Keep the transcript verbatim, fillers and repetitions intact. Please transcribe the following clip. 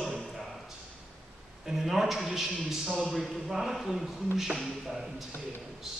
That. And in our tradition, we celebrate the radical inclusion that that entails.